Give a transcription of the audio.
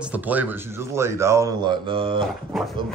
To play, but she just lay down and like, nah, I'm